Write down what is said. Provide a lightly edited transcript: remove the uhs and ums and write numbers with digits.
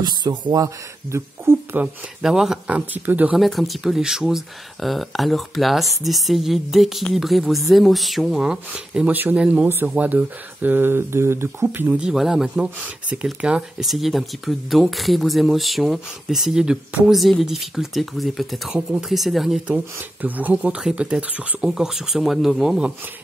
Ce roi de coupe, d'avoir un petit peu, de remettre un petit peu les choses à leur place, d'essayer d'équilibrer vos émotions, hein. Émotionnellement, ce roi de coupe, il nous dit, voilà, maintenant, c'est quelqu'un, essayez d'un petit peu d'ancrer vos émotions, d'essayer de poser les difficultés que vous avez peut-être rencontrées ces derniers temps, que vous rencontrez peut-être encore sur ce mois de novembre.